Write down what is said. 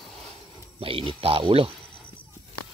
Mainit pa ulo.